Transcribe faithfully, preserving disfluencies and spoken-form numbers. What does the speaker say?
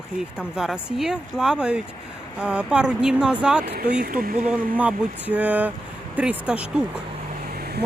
Їх там зараз є, плавають. Е, Пару днів назад то їх тут було, мабуть, е, триста штук.